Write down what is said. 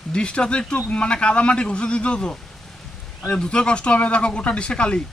ডিশটাতে একটু মানে কাদামাটি ঘষে দিতে হতো, আরে ধুতে কষ্ট হবে। দেখো গোটা ডিশে কালি।